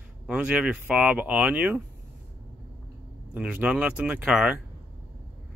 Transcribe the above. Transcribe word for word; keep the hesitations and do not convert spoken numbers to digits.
As long as you have your fob on you and there's none left in the car.